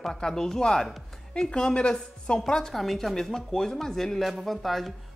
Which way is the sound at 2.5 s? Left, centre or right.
Centre.